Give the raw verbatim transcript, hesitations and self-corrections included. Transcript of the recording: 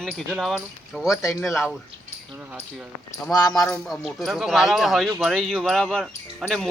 કીધું લાવવાનું. તો તઈને લાવું. ના, ના, સાચી વાત. આમાં આ મારો મોટો છોકરો કેમ કે મારા આવી જાય. હજુ ભરાઈ ગયું બરાબર અને.